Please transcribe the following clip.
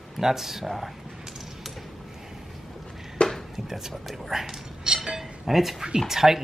Nuts. I think that's what they were. And it's pretty tight.